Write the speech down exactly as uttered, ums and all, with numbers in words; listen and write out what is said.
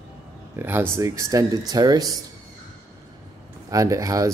It has the extended terrace and it has